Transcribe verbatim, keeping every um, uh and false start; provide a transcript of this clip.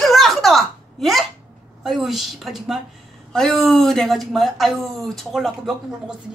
왜 갖고 나와? 예? 아유 씨발 정말. 아유 내가 정말 아유 저걸 낳고 몇 국을 먹었으니.